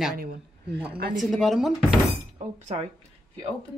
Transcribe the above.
No. Anyone. No. What's in the bottom one? Oh, sorry. If you open